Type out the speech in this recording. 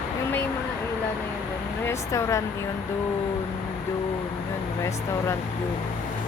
Yung may mga ilaw na yun doon. Restaurant yun doon, yun, restaurant yun.